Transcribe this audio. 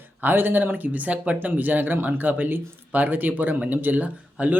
ఆ విధంగానే మనకి విశాఖపట్నం, విజయనగరం, అనకాపల్లి, పార్వతీపురం మన్యం జిల్లా, అల్లూరి.